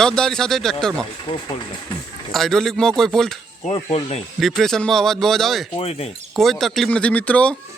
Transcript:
જવાબદારી સાથે ટ્રેક્ટરમાં. કોઈ ફોલ્ટ નહીં. હાઇડ્રોલિકમાં કોઈ ફોલ્ટ? કોઈ ફોલ્ટ નહીં. ડિપ્રેશનમાં અવાજ બવાજ આવે? કોઈ નહીં. કોઈ તકલીફ નથી મિત્રો.